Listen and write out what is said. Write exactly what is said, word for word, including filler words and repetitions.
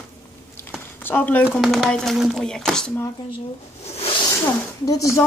Het is altijd leuk om erbij te hebben om projectjes te maken en zo. Nou, dit is dan.